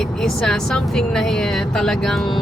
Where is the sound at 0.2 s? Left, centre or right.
Centre.